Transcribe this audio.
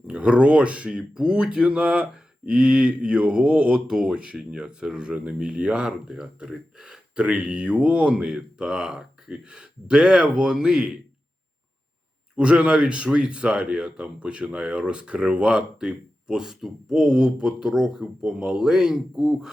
Гроші Путіна і його оточення? Це ж вже не мільярди, а трильйони. Так. Де вони? Уже навіть Швейцарія там починає розкривати поступово, потроху, помаленьку.